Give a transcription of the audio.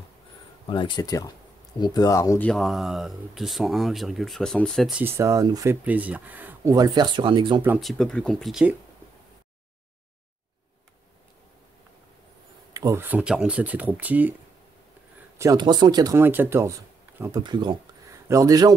Voilà, etc. On peut arrondir à 201,67 si ça nous fait plaisir. On va le faire sur un exemple un petit peu plus compliqué. Oh, 147 c'est trop petit. Tiens, 394, c'est un peu plus grand. Alors déjà, on